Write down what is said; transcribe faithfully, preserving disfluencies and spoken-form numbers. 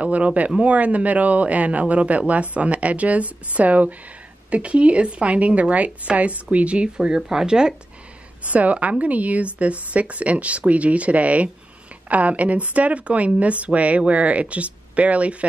A little bit more in the middle and a little bit less on the edges. So the key is finding the right size squeegee for your project. So I'm gonna use this six inch squeegee today. Um, and instead of going this way where it just barely fits,